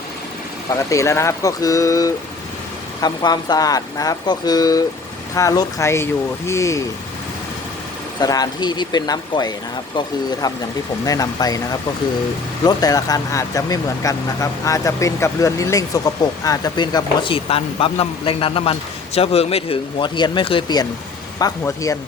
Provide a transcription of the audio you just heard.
ปกติแล้วนะครับก็คือ ทำความสะอาดนะครับ ก็คือถ้ารถใครอยู่ที่ สถานที่ที่เป็นน้ำกร่อยนะครับ ก็คือทำอย่างที่ผมแนะนำไปนะครับ ก็คือรถแต่ละคันอาจจะไม่เหมือนกันนะครับ อาจจะเป็นกับเรือนลิ้นเร่งสกปรกอาจจะเป็นกับหัวฉีดตันปั๊มน้ำแรงดันน้ำมันเชื้อเพลิงไม่ถึงหัวเทียนไม่เคยเปลี่ยนปลั๊กหัวเทียน